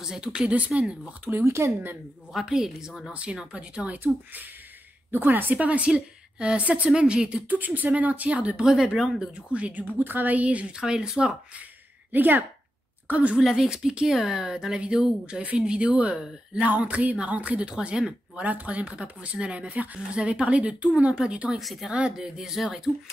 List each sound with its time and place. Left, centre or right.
0.0 s speech: centre
1.4 s speech: right
2.3 s speech: centre
3.1 s speech: right
4.0 s speech: right; by 7.4 s centre
7.4 s speech: right
8.6 s speech: centre
9.5 s speech: right
10.8 s speech: centre
12.1 s speech: right
13.1 s speech: right
13.4 s speech: centre
18.4 s speech: right
21.5 s speech: centre